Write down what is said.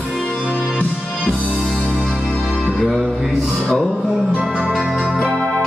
Love is over.